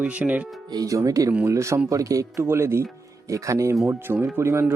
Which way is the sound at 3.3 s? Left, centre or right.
Right.